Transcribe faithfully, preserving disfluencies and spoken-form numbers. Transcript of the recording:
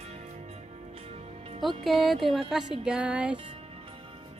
Oke, terima kasih guys.